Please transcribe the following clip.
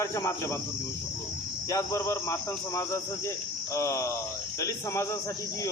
माध्यमातून देऊ शकलो. त्याचबरोबर मातंग समाजाचं जे दलित समाजासाठी जी.